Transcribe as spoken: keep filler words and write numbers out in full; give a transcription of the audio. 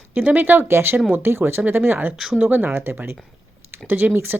কিন্তু আমি এটা গ্যাসের মধ্যেই করেছিলাম যাতে আমি আরেকটু সুন্দর করে নাড়াতে পারি। তো যে মিক্সার।